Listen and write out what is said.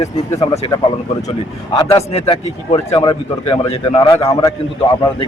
নির্দেশ আমরা সেটা পালন করে চলি। আদার্স নেতা কি কি করছে আমরা বিতর্কে আমরা যেতে নারাজ। আমরা কিন্তু আপনারা।